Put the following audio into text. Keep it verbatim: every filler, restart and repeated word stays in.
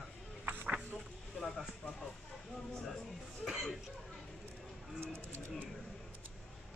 Tuk ke atas patok.